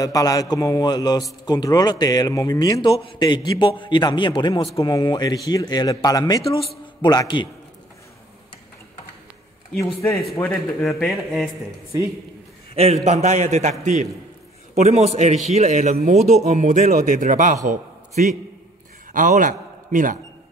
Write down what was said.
Para como los controles del movimiento de equipo y también podemos como elegir el parámetros por aquí. Y ustedes pueden ver este, ¿sí? El pantalla de táctil. Podemos elegir el modo o modelo de trabajo, ¿sí? Ahora, mira.